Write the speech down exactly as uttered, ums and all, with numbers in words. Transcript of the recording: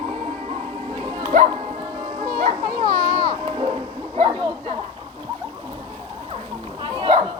빨리 와.